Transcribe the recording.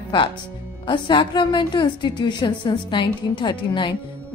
Fats, a Sacramento institution since 1939.